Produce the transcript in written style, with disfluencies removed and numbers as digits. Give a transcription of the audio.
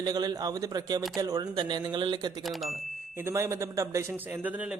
ജില്ലകളിൽ അവധി പ്രഖ്യാപിച്ചാൽ ഉടൻ തന്നെ നിങ്ങളിലേക്ക് എത്തിക്കുന്നതാണ്. ഇതുമായി ബന്ധപ്പെട്ട അപ്ഡേഷൻസ് എന്തു തന്നെ.